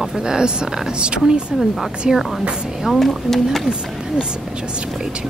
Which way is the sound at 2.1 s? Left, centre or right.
Centre.